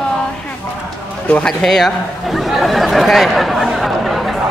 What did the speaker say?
តួហាច់ហេហ៎? OK។